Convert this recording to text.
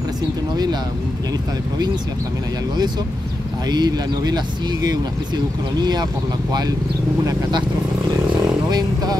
Reciente novela, Un pianista de provincias, también hay algo de eso. Ahí la novela sigue una especie de ucronía por la cual hubo una catástrofe a fines de los años 90.